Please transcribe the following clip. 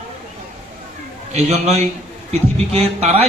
এই জন্যই পৃথিবীকে তারাই।